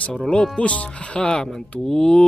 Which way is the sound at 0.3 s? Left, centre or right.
Left.